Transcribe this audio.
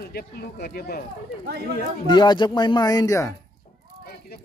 Dia peluk, dia bawa. Diajak main-main dia.